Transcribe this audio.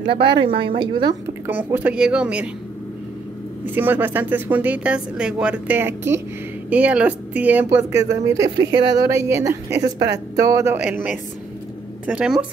Lavar, mi mami me ayudó, porque como justo llegó, miren. Hicimos bastantes funditas, le guardé aquí. Y a los tiempos que está mi refrigeradora llena. Eso es para todo el mes. Cerremos.